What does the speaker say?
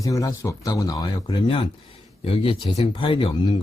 재생을 할 수 없다고 나와요. 그러면 여기에 재생 파일이 없는.